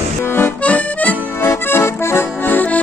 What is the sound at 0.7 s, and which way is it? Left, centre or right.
Music, left.